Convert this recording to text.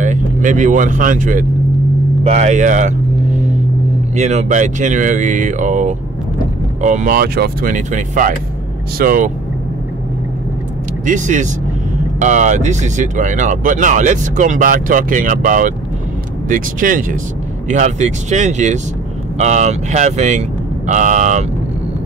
Maybe 100 by January or March of 2025. So this is it right now. But now let's come back talking about the exchanges. You have the exchanges having